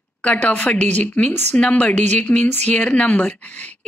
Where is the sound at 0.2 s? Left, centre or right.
Left.